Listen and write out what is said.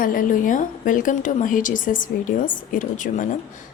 Hallelujah, welcome to Mahi Jesus videos. ఈరోజు మనం